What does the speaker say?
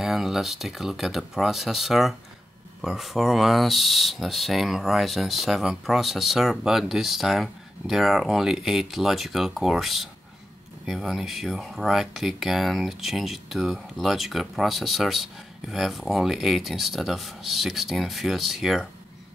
And let's take a look at the processor. Performance, the same Ryzen 7 processor, but this time there are only 8 logical cores. Even if you right click and change it to logical processors, you have only 8 instead of 16 fields here.